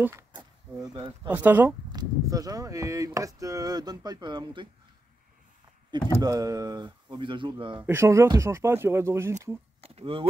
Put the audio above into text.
Un Stagin. Stagin, et il me reste downpipe à monter. Et puis bah, remise à jour de la. Échangeur, tu changes pas, tu restes d'origine tout? Ouais.